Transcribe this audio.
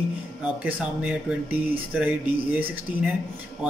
आपके सामने है 20, इस तरह ही DA 16 है। और।